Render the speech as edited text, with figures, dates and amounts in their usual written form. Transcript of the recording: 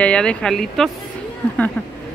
Allá de Jalitos.